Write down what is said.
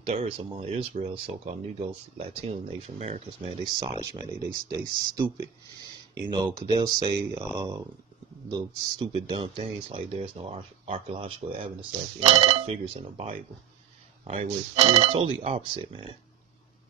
Thirds among Israel, so-called Negroes, Latinos, Native Americans, man, they solid, man. They stupid. You know, 'cause they'll say the stupid, dumb things like there's no archaeological evidence of any of the figures in the Bible. All right, well, it's totally opposite, man.